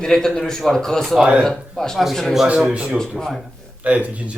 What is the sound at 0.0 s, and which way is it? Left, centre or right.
A man's voice, centre.